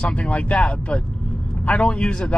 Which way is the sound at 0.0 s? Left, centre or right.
Left.